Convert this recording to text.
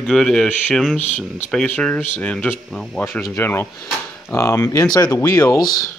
Good as shims and spacers and just, well, washers in general. Inside the wheels,